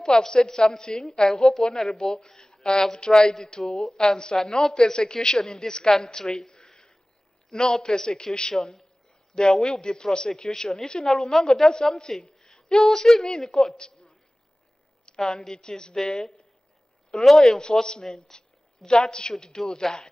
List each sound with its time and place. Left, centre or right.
0.0 s a woman's voice: centre
11.1 s speech: centre
13.7 s a sound: left
15.2 s speech: centre
17.6 s a woman's voice: left